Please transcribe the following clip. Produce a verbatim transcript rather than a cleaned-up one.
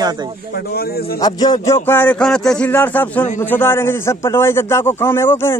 अब जो जो कार्य करना तहसीलदार साहब सुधारेंगे, सब पटवारी दद्दा को काम है वो।